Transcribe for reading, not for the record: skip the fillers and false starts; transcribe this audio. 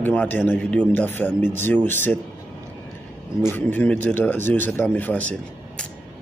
Maten an nan videyo m ta fè a, m met 07. M fin met 07 la, m efase l.